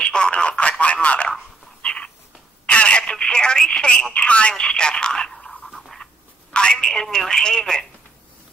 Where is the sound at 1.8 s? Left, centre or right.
Centre.